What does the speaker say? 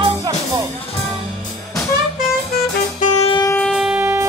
Saxofoon.